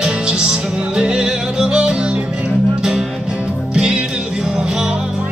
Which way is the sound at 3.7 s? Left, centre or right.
Centre.